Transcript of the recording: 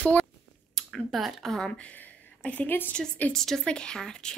But I think it's just like half.